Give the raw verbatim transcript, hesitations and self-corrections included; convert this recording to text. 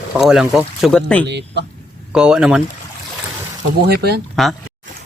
Pakawalan ko. Sugat na eh. Maliit pa. Kawawa naman. Mabuhay pa yan. Ha?